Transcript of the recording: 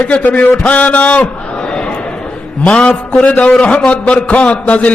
থেকে তুমি উঠায় নাও, মাফ করে দাও, রহমত বরকত নাজিল।